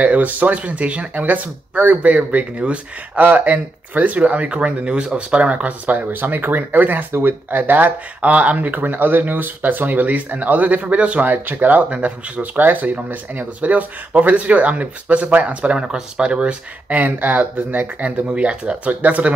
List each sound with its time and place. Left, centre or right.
0.0 s speech: right
11.2 s speech: right